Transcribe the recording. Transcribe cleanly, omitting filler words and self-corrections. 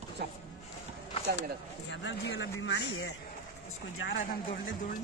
चल मेरा। यादव जी वाला बीमारी है, उसको जा रहा था हम दौड़ने दौड़ने।